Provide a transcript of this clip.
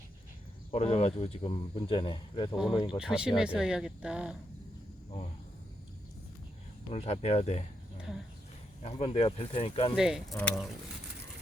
벌어져가지고 지금 문제네. 그래서 오늘 이거 다 베야 조심해서 돼. 해야겠다. 오늘 다 베야 돼. 다. 한번 내가 벨 테니까. 네.